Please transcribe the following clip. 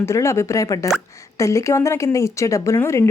మంత్రులు అభిప్రాయపడ్డారు. తల్లికి వందనం కింద ఇచ్చే డబ్బులను రెండు.